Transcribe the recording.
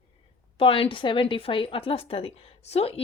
0.75 అట్లా వస్తుంది. సో.